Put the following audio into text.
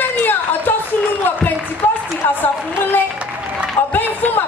Nea ɔtɔ so num wɔ Pentekoste Asafo mu ne Ɔbenfo.